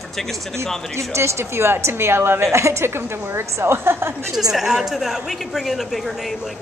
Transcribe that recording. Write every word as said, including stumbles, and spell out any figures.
For tickets to the comedy You, you've show. dished a few out to me. I love it. I took them to work, so I'm sure And just to add they'll be here. to that, we could bring in a bigger name like